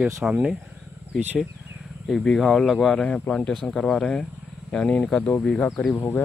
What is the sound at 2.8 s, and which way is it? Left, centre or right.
Speech, centre.